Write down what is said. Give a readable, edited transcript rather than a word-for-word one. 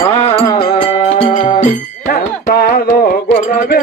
ಎಂತಾದೋ ಗುರವಿನ.